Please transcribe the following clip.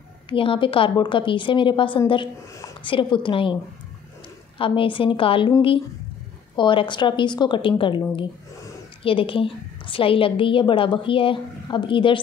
यहाँ पे कार्डबोर्ड का पीस है मेरे पास अंदर, सिर्फ उतना ही। अब मैं इसे निकाल लूँगी और एक्स्ट्रा पीस को कटिंग कर लूँगी। ये देखें सिलाई लग गई है, बड़ा बखिया है। अब इधर।